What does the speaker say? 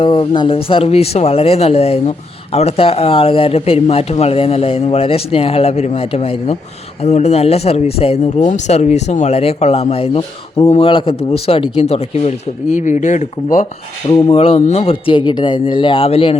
നല്ല സർവീസ് വളരെ നല്ലതായിരുന്നു. അവിടുത്തെ ആൾക്കാരുടെ പെരുമാറ്റം വളരെ നല്ലതായിരുന്നു. വളരെ സ്നേഹമുള്ള പെരുമാറ്റമായിരുന്നു. അതുകൊണ്ട് നല്ല സർവീസായിരുന്നു. റൂം സർവീസും വളരെ കൊള്ളാമായിരുന്നു. റൂമുകളൊക്കെ ദിവസവും അടിക്കും തുടയ്ക്കും എടുക്കും. ഈ വീഡിയോ എടുക്കുമ്പോൾ റൂമുകളൊന്നും വൃത്തിയാക്കിയിട്ടുണ്ടായിരുന്നില്ല. രാവിലെയാണ്.